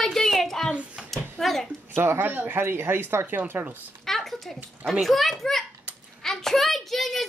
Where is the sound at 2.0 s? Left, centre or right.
Right.